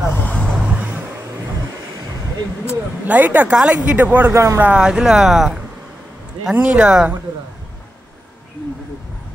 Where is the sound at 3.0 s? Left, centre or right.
Right.